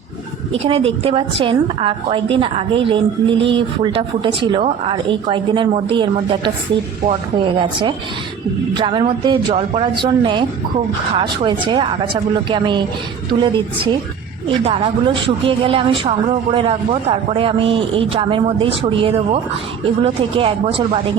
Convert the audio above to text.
এখানে দেখতে পাচ্ছেন, আর কয়েকদিন আগেই রেন লিলি ফুলটা ফুটেছিল, আর এই কয়েকদিনের মধ্যেই এর মধ্যে একটা সিড পট হয়ে গেছে। ড্রামের মধ্যে জল পড়ার জন্যে খুব ঘাস হয়েছে, আগাছাগুলোকে আমি তুলে দিচ্ছি। এই দানাগুলো শুকিয়ে গেলে আমি সংগ্রহ করে রাখবো, তারপরে আমি এই ড্রামের মধ্যেই ছড়িয়ে দেবো। এগুলো থেকে এক বছর বাদে।